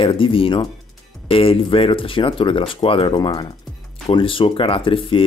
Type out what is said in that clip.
Er Divino è il vero trascinatore della squadra romana, con il suo carattere fiero.